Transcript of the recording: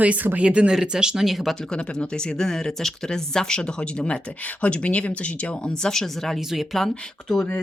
To jest chyba jedyny rycerz, no nie chyba, tylko na pewno to jest jedyny rycerz, który zawsze dochodzi do mety. Choćby nie wiem, co się działo, on zawsze zrealizuje plan, który